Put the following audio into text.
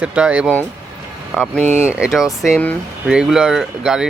এবং আপনি এটাও সেম রেগুলার গাড়ির।